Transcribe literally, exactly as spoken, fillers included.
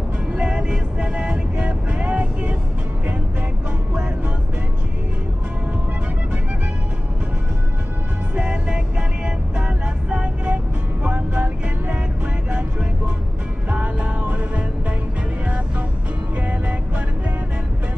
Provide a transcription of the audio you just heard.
Le dicen el jefe X, gente con cuernos de chivo. Se le calienta la sangre cuando alguien le juega chueco. Da la orden de inmediato que le corten el pescuezo.